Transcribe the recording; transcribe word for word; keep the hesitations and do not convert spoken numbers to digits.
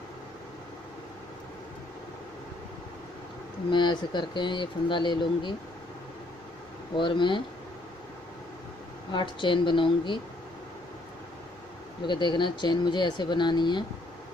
तो मैं ऐसे करके ये फंदा ले लूँगी और मैं आठ चेन बनाऊंगी। जो कि देखना चेन मुझे ऐसे बनानी है।